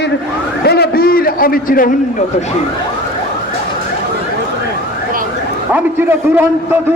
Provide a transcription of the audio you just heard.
বলবীর, আমি চির উন্নতশীল, আমি চির দুরন্ত।